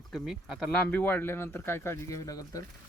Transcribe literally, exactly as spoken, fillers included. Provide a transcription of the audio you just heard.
कमी. आता लांबी वाढल्यानंतर काय काळजी घ्यावी लागेल तर?